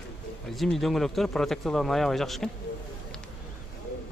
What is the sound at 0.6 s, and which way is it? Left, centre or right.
Speech, centre.